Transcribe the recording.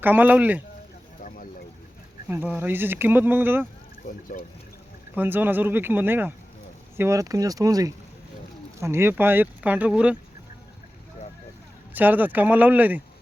कामाला लावले? कामाला लावली. बरं, हिची किंमत मग दादा? 55. 55,000 रुपये किंमत नाही का? व्यवहारात कमी जास्त होऊन जाईल. आणि हे एक पांढरं गुरं, चार दात, कामाला लावलेलं आहे ते.